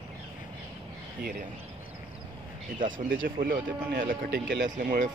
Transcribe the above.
Area. हे जास्वंदीचे फुले होते, पण याला कटिंग केले असल्यामुळे.